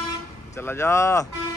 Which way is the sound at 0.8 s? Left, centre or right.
Centre.